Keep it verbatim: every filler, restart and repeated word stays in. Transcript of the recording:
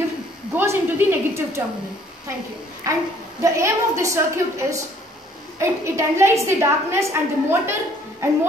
Goes into the negative terminal. Thank you. And the aim of this circuit is it, it enlightens the darkness and the motor and motor.